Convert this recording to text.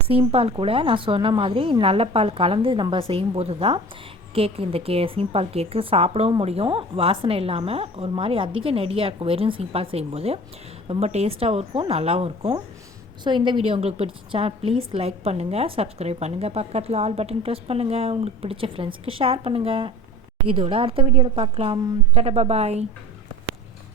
சீம்பால் கூட நான் சொன்ன மாதிரி நல்ல பால் கலந்து நம்ம செய்யும்போது தான் கேக்கு, இந்த சீம்பால் கேக்கு சாப்பிடவும் முடியும். வாசனை இல்லாமல் ஒரு மாதிரி அதிக நெடியாக இருக்கும். வெறும் சீம்பால் செய்யும்போது ரொம்ப டேஸ்ட்டாகவும் இருக்கும், நல்லாவும் இருக்கும். ஸோ இந்த வீடியோ உங்களுக்கு பிடிச்சிச்சா ப்ளீஸ் லைக் பண்ணுங்கள், சப்ஸ்கிரைப் பண்ணுங்கள், பக்கத்தில் all button press பண்ணுங்கள், உங்களுக்கு பிடிச்ச ஃப்ரெண்ட்ஸ்க்கு ஷேர் பண்ணுங்கள். இதோட அடுத்த வீடியோவில் பார்க்கலாம். டாடா, பாய்.